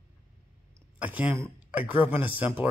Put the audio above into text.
I grew up in a simpler